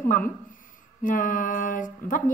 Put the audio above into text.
Mắm vắt.